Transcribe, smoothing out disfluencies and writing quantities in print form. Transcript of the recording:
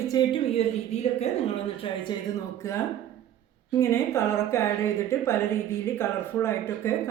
തീർച്ചയായിട്ടും ഈ ഒരു രീതിയിലൊക്കെ നിങ്ങളൊന്ന് ട്രൈ ചെയ്ത് നോക്കുക. ഇങ്ങനെ കളറൊക്കെ ആഡ് ചെയ്തിട്ട് പല രീതിയിൽ കളർഫുള്ളായിട്ടൊക്കെ.